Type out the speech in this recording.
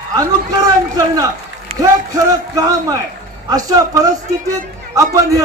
अनुकरण करणं हे खरं काम आहे. अशा परिस्थितीत आपण हे.